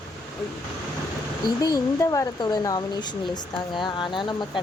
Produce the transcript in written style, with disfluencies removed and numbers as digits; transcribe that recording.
இது இந்த வாரத்தோட நாமினேஷன் லிஸ்ட் தாங்க. ஆனால் நம்ம.